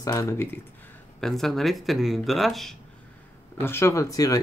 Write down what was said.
אנליטית. בהנדסה אנליטית אני נדרש לחשוב על ציר.